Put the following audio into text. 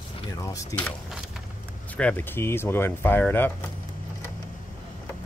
Again, all steel. Let's grab the keys and we'll go ahead and fire it up.